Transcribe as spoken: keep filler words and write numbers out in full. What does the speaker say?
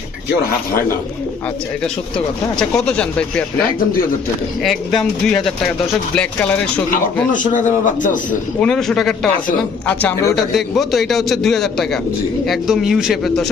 কেউ হাত হয় না। আচ্ছা, এটা সত্য কথা। আচ্ছা, কত চান ভাই পেয়ারটা? একদম দুই হাজার টাকা। একদম দুই হাজার টাকা। দর্শক, ব্ল্যাক কালারের শৌখিন। আবার পনেরোশো টাকা দামের বাচ্চা আছে। পনেরোশো টাকারটাও আছে না? আচ্ছা, আমরা ওটা দেখবো। তো এটা হচ্ছে দুই হাজার টাকা। জি। একদম ইউ শেপের দর্শক।